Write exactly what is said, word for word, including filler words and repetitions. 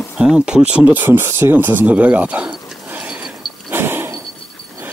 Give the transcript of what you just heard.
Ja, und Puls hundertfünfzig und das nur bergab.